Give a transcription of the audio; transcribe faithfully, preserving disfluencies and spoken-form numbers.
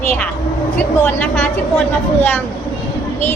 นี่ค่ะ ชุดบนนะคะ ชุดบนมาเฟือง มี